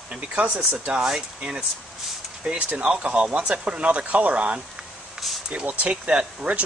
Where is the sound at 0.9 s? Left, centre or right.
Centre.